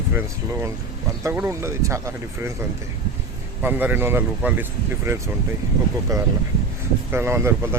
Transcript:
డిఫరెన్స్లో అంతా కూడా ఉండదు, చాలా డిఫరెన్స్ అంతే. 100-200 రూపాయలు డిఫరెన్స్ ఉంటాయి ఒక్కొక్క దానిలో. 100 రూపాయలు.